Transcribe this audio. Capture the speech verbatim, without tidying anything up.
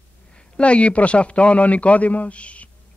Λέγει προς αυτόν ο Νικόδημος.